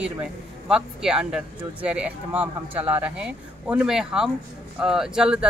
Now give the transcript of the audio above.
में वक्फ के अंडर जो ज़ेर एहतमाम हम चला रहे हैं, उनमें हम जल्द।